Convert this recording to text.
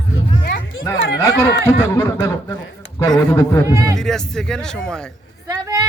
না না, করো, চুপ থাকো, করো, দেখো, করো, ও তো দেখতে পাচ্ছিস না। 30 সেকেন্ড সময়। 7।